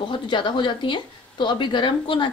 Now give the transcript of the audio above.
बहुत ज़्यादा हो जाती हैं। तो अभी गर्म को ना।